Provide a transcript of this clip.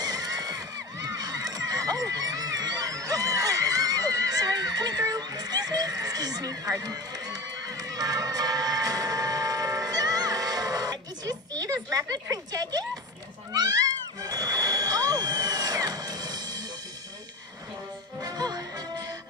Oh! Sorry, coming through. Excuse me. Excuse me. Pardon. Did you see those leopard print jeggings? Oh! Oh.